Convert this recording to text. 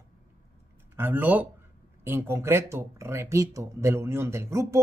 Habló en concreto, repito, de la unión del grupo.